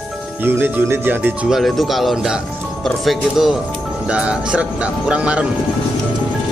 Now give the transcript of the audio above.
Unit-unit yang dijual itu kalau ndak perfect itu ndak srek, ndak kurang marem.